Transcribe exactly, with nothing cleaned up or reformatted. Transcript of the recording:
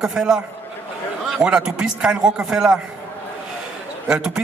Rockefeller oder du bist kein Rockefeller. Äh, du bist